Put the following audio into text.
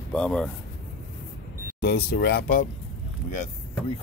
Bummer. So this is the wrap up. We got three.